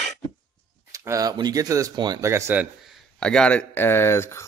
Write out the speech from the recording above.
When you get to this point, like I said, I got it as